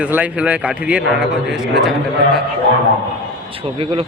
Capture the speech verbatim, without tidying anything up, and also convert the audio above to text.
সেলাই ফেলাই কাঠি দিয়ে নানা রকম জিনিস করেছে, হাতের লেখা ছবিগুলো।